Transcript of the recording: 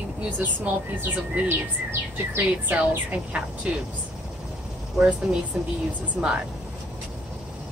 Uses small pieces of leaves to create cells and cap tubes, whereas the mason bee uses mud.